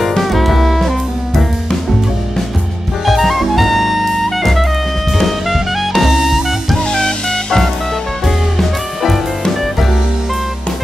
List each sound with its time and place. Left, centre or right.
0.0 s music: centre
3.1 s music: centre
6.9 s music: centre
8.5 s music: centre